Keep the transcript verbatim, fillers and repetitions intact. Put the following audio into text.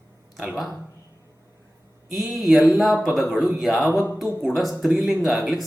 ಅಲ್ವಾ? ಈ ಎಲ್ಲ ಪದಗಳು ಯಾವತ್ತೂ ಕೂಡ ಸ್ತ್ರೀಲಿಂಗ ಆಗ್ಲಿಕ್ಕೆ.